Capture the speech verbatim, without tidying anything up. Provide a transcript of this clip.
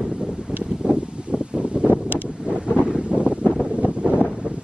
(no speech)